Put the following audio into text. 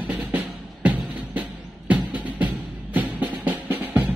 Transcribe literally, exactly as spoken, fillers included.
(no speech)